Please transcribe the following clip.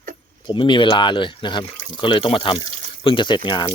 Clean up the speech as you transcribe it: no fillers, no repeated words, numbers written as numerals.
ผมไม่มีเวลาเลยนะครับ ก็เลยต้องมาทำเพิ่งจะเสร็จงาน